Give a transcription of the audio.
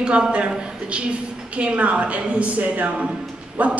Got there, the chief came out and he said, "What